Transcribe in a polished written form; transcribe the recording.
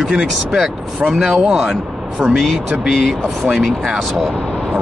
You can expect from now on for me to be a flaming asshole. All